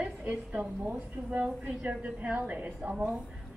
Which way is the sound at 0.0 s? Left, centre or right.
Right.